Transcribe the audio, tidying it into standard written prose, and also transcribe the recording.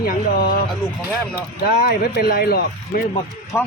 หยังดอก เอาลูกของงามเนาะ ได้ไม่เป็นไรหรอกไม่บอกท้อง